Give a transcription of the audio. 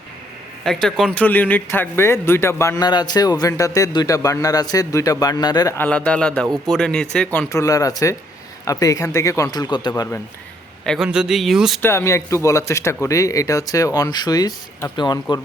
একটা control unit থাকবে, দুইটা বার্নার আছে ওভেনটাতে, দুইটা বার্নার আছে, দুইটা বার্নারের আলাদা আলাদা উপরে নিচে কন্ট্রোলার আছে, আপনি এখান থেকে কন্ট্রোল করতে পারবেন। এখন যদি ইউজটা আমি একটু বলার চেষ্টা করি, এটা হচ্ছে অন সুইচ, আপনি অন করবেন।